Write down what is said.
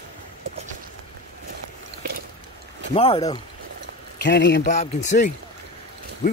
Tomorrow, though, Kenny and Bob can see, we